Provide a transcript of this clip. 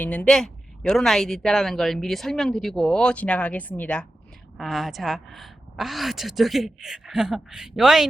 있는데 이런 아이들이 있다라는 걸 미리 설명드리고 지나가겠습니다. 아, 자, 저쪽에 요 아이.